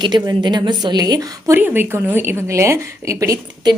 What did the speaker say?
கிட்ட வந்து நம்ம சொல்லி புரிய வைக்கணும். இவங்களை இப்படி.